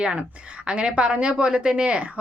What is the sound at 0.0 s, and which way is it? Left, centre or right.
A woman's voice, centre.